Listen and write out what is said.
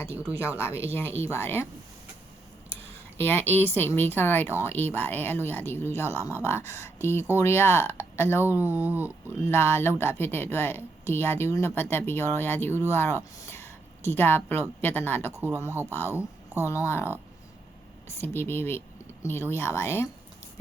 သီဥတုရောက်လာပြီအရမ်းအေးပါတယ်အရမ်းအေးစိတ်မေးခက်ရိုက်တော့အေးပါတယ်အဲ့လိုရာသီဥတုရောက်လာမှာပါ။ဒီကိုရီးယားအလုံးလာလောက်တာဖြစ်တဲ့အတွက်ဒီရာသီဥတုနဲ့ပတ်သက်ပြီးတော့ရာသီဥတုကတော့ဒီကပြဿနာတစ်ခုတော့မဟုတ်ပါဘူး။အကုန်လုံးကတော့အဆင်ပြေပြေနေလို့ရပါတယ်။